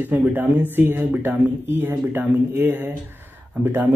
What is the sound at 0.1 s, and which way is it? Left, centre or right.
Speech, right.